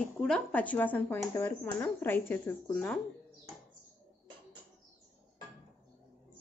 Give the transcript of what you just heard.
ఇది కూడా పచ్చివాసన పోయేంత వరకు మనం ఫ్రై చేసేసుకుందాం.